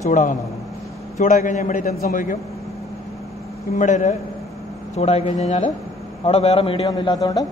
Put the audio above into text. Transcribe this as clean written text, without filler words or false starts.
ചൂടാകാൻ തുടങ്ങും. ചൂടായി കഴിഞ്ഞാൽ ഇമ്മീഡിയറ്റ് എന്ത് സംഭവിക്കും? ഇമ്മീഡിയറ്റ് ചൂടായി കഴിഞ്ഞ് കഴിഞ്ഞാൽ അവിടെ വേറെ മീഡിയം ഒന്നും ഇല്ലാത്തതുകൊണ്ട്.